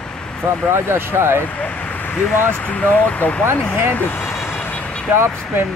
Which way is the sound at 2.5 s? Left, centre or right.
Left.